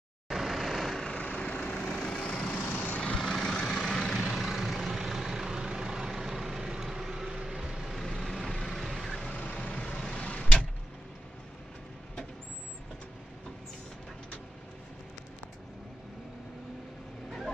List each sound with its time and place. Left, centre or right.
0.3 s vehicle: centre
1.1 s vehicle: left
1.8 s vehicle: centre
2.6 s vehicle: left
3.2 s vehicle: centre
4.4 s vehicle: centre
9.3 s vehicle: left